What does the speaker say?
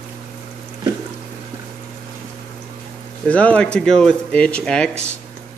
Is I like to go with ItchX.